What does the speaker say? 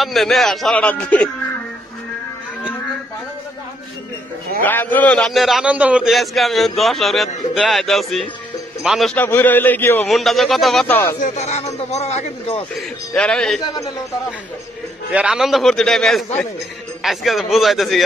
নে সারাটা দিন। গান শুনুন, আপনার আনন্দ ফুর্তি আজকে আমি দর্শকের দেখাইতেছি। মানুষটা বুড়ো হইলে কি হবো, মনটা যে কত পাতল। তার আনন্দ বড় আগে দিন আছে। এর আনন্দ ফুর্তিটা আমি আজকে বুঝাইতেছি।